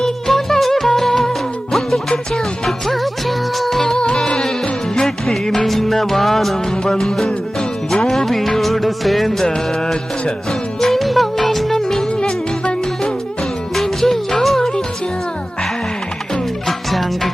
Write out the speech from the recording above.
கூந்தல் வர ஒட்டிக்கிச்சா கிச்சாச்சா. எட்டி நின்ன வானம் வந்து பூமியோடு சேர்ந்தாச்சா. இன்பம் என்னும் மின்னல் வந்து நெஞ்சில் ஓடிச்சா. கிச்சாங்க.